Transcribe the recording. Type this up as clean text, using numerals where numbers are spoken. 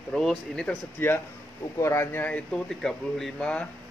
Terus ini tersedia ukurannya itu 35.